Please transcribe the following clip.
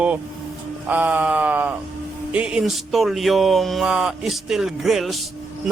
I-install yung steel grills.